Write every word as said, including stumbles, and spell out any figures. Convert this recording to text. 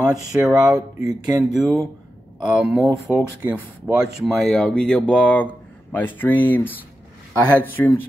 Much share out you can do, uh, more folks can watch my uh, video blog, my streams. I had streams.